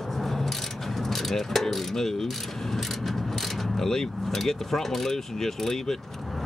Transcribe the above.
They have to be removed. I get the front one loose and just leave it.